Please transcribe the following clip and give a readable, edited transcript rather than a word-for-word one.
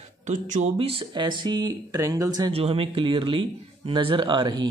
तो 24 ऐसी ट्रायंगल्स हैं जो हमें क्लियरली नज़र आ रही।